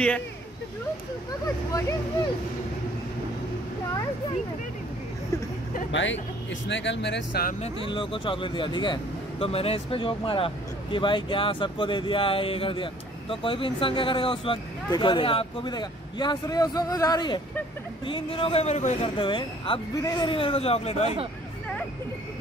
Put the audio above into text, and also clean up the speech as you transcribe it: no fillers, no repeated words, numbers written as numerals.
है। भाई इसने कल मेरे सामने 3 लोगों को चॉकलेट दिया, ठीक है, तो मैंने इस पे जोक मारा कि भाई क्या सबको दे दिया है, ये कर दिया, तो कोई भी इंसान क्या करेगा उस वक्त, अरे आपको भी देगा, ये हंस रही है उस वक्त जा रही है। 3 दिन हो गए मेरे को ये करते हुए, अब भी नहीं दे रही मेरे को चॉकलेट भाई।